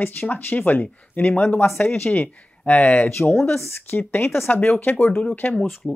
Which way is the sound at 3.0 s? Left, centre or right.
Left.